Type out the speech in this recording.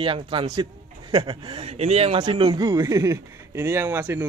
Yang transit. Ini yang masih nunggu. Ini yang masih nunggu.